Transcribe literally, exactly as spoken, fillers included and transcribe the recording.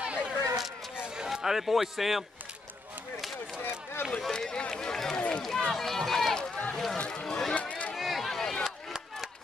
All right, boy, Sam. Way to go, Sam. Pedaling, baby.